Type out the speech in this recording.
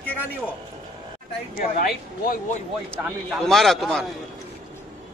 नहीं वो। राइट, वो तुम्हारा।